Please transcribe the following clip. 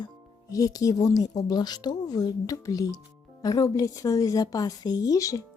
які вони облаштовують дуплі, роблять свої запаси їжі.